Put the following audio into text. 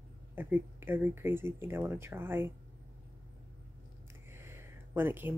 Every crazy thing I want to try. When it came